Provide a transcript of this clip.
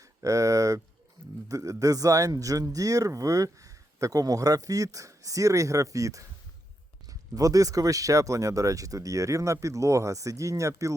Дизайн John Deere в такому графіт, сірий графіт. Дводискове зчеплення, до речі, тут є, рівна підлога, сидіння.